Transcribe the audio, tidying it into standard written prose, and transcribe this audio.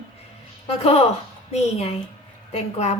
แล้วก็นี่ไง แตงกวา